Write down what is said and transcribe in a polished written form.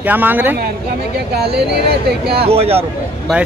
क्या मांग रहे हैं? अमेरिका में क्या काले नहीं रहते क्या? 2000 रुपए। भाई।